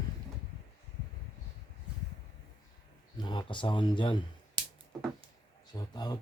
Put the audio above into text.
Nakakasound dyan. Shout out.